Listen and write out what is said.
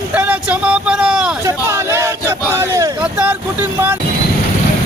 వెంటనే క్షమాపణ చెప్పాలి, చెప్పాలి. గద్దార్ కుటుంబాన్ని.